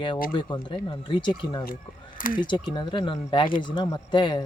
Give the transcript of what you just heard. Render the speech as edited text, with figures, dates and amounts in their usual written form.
ಹೋಗಬೇಕು ಅಂದರೆ ನಾನು ರೀಚೆಕ್ ಇನ್ ಆಗಬೇಕು. ರೀಚೆಕ್ ಇನ್ ಅಂದರೆ ನನ್ನ ಬ್ಯಾಗೇಜ್ನ ಮತ್ತೆ.